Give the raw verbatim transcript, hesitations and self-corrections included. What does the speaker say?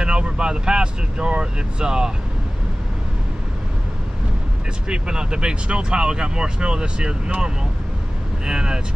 And over by the pastor's door, it's uh, it's creeping up the big snow pile. We got more snow this year than normal, and uh, it's